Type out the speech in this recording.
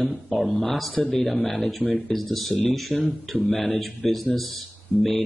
or Master Data Management is the solution to manage business main